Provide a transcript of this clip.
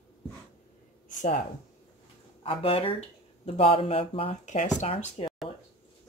So, I buttered the bottom of my cast iron skillet.